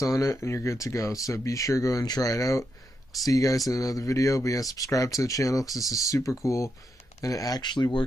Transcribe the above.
On it and you're good to go. So be sure to go and try it out. I'll see you guys in another video, but yeah, subscribe to the channel because this is super cool and it actually works.